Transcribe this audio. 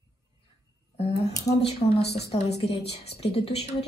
Лампочка у нас осталась гореть с предыдущего.